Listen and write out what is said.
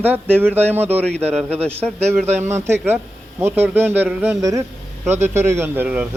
Da devir daima doğru gider arkadaşlar. Devir daimden tekrar motor döndürür döndürür radyatöre gönderir arkadaşlar.